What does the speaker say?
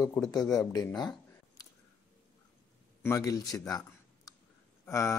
கொடுத்தது அப்படின்னா மகிழ்ச்சி தான்.